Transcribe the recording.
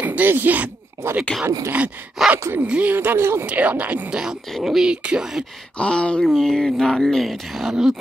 Yeah, what a contrast. I could use a little tail myself, and we could all use a little.